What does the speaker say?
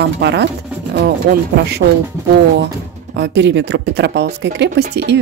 Сам парад, он прошел по периметру Петропавловской крепости и